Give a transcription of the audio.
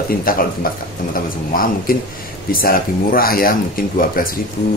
Tinta kalau di tempat teman-teman semua mungkin bisa lebih murah ya, mungkin 12.000.